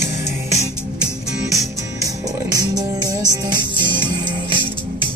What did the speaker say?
When the rest of the world.